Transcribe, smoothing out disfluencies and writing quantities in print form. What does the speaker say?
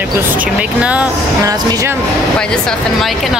Երկուսի մեկն է, մնաց մի ժամ, բայց ես արդեն մայք են։